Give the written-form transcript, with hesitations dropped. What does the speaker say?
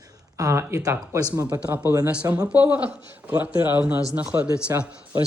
І так, ось ми потрапили на сьомий поверх. Квартира у нас знаходиться ось.